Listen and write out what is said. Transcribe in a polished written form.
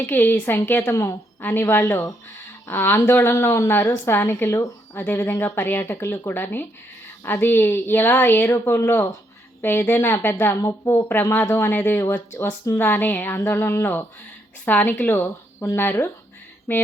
ఈ సంకేతము అని వాళ్ళు ఆందోళనలో ఉన్నారు స్థానికులు, అదేవిధంగా పర్యాటకులు కూడాని. అది ఎలా ఏ రూపంలో ఏదైనా పెద్ద ముప్పు ప్రమాదం అనేది వస్తుందా అనే ఆందోళనలో స్థానికులు ఉన్నారు.